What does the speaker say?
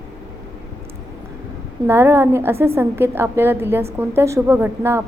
नारळाने असे संकेत आपल्याला दिल्यास कोणत्या शुभ घटना.